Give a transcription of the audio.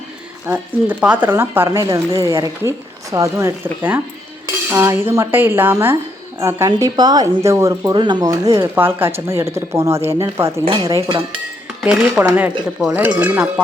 இந்த பாத்திரம்லாம் பரணையில் வந்து இறக்கி ஸோ அதுவும் எடுத்திருக்கேன். இது மட்டும் இல்லாமல் கண்டிப்பாக இந்த ஒரு பொருள் நம்ம வந்து பால் காய்ச்சும் போது எடுத்துகிட்டு போகணும். அது என்னென்னு பார்த்தீங்கன்னா நிறை குடம். பெரிய குடம்லாம் எடுத்துகிட்டு போகல. இது வந்து நான்.